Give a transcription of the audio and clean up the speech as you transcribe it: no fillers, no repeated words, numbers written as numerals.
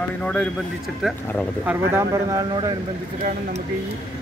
പിറന്നാളിനോടനുബന്ധിച്ചിട്ട് 60-ാം പിറന്നാളിനോടനുബന്ധിച്ചിട്ടാണ് നമുക്ക് ഈ